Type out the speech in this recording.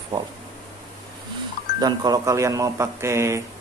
volt. Dan kalau kalian mau pakai